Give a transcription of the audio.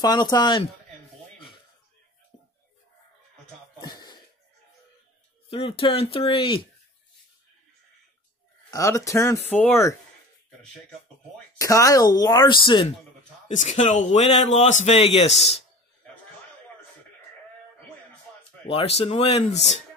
Final time. Through turn 3. Out of turn 4. Kyle Larson is going to win at Las Vegas. Larson wins.